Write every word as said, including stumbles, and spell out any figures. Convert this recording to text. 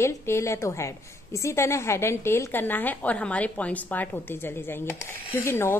Tell है तो head. इसी तरह head and tell करना है और हमारे पॉइंट्स पार्ट होते चले जाएंगे, क्योंकि नौ।